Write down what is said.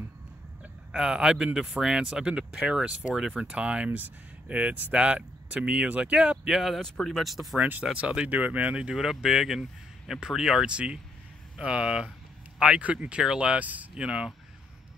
I've been to France. I've been to Paris 4 different times. It's that, to me, it was like, yeah, that's pretty much the French. That's how they do it, man. They do it up big and pretty artsy. I couldn't care less, you know.